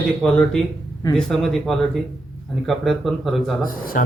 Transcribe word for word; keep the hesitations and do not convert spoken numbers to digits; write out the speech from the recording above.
Quality, दिसामध्ये quality आणि कपड्यात पण फरक झाला.